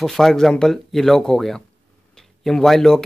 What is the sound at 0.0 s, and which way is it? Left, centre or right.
Speech, centre.